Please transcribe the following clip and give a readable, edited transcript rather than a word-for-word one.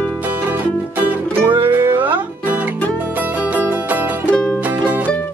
Mueva.